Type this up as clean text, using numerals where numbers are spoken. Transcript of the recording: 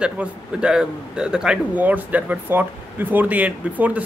That was the kind of wars that were fought before the